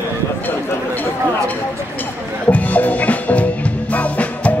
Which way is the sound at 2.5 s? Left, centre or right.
Left.